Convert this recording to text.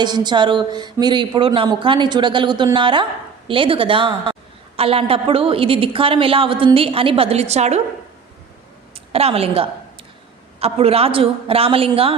ఆదేశించారు? మీరు ఇప్పుడు నా ముఖాన్ని చూడగలుగుతున్నారా? లేదు కదా. అలాంటప్పుడు ఇది ధిక్కారం ఎలా అవుతుంది అని బదులిచ్చాడు రామలింగ. అప్పుడు రాజు, రామలింగ,